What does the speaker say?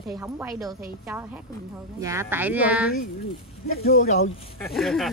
Thì không quay được thì cho hát bình thường. Dạ tại Chắc chưa rồi.